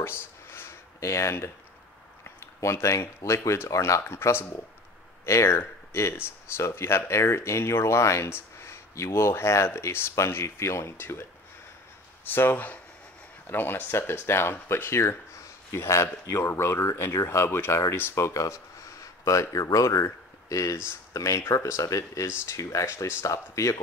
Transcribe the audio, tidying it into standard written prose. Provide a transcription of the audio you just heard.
And one thing, liquids are not compressible. Air is. So if you have air in your lines, you will have a spongy feeling to it. So I don't want to set this down, but here you have your rotor and your hub, which I already spoke of. But your rotor is, the main purpose of it is to actually stop the vehicle.